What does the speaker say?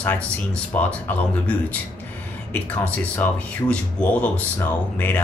Sightseeing spot along the route. It consists of a huge wall of snow made